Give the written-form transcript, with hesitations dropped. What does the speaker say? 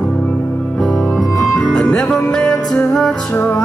I never meant to hurt your